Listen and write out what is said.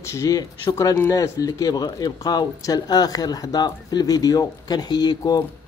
التشجيع، شكرا للناس اللي كيبقاو حتى لآخر لحظة في الفيديو، كنحييكم.